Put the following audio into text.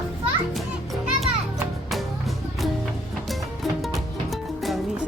Kami.